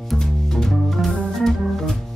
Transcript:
(no speech)